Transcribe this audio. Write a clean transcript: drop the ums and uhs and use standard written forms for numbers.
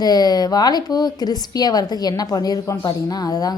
இந்த வாழைப்பூ கிறிஸ்பியாக வரதுக்கு என்ன பண்ணியிருக்கோம்னு பார்த்தீங்கன்னா, அதை தான்.